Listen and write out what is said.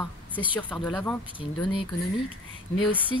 c'est sûr, faire de la vente, puisqu'il y a une donnée économique, mais aussi